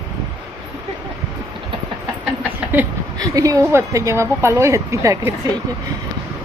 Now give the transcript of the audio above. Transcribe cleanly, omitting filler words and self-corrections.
એ ઊભો જ થઈ ગયા, મારા પપ્પા લોહી જ પીધા કરશે.